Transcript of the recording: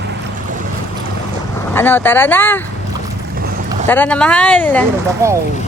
Ano, tara na. Tara na, mahal. Puro baka oh.